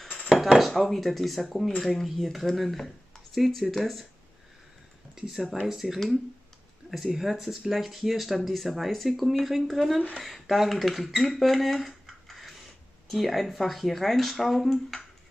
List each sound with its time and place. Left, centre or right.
0.6 s speech: centre
5.2 s speech: centre
7.1 s speech: centre